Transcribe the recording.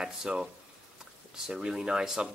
So it's a really nice upgrade.